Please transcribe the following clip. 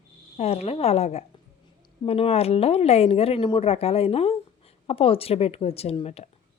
అరలు అలాగా మనం అరలో లైన్గా 2-3 రకాలైన ఆ పౌచ్లో పెట్టుకోవచ్చు అనమాట.